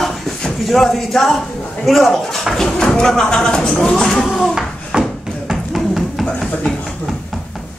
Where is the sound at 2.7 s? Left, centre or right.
Centre.